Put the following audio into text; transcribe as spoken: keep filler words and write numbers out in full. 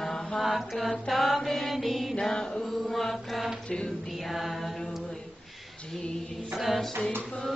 Hakatabenina uakatumiarui. Jesus.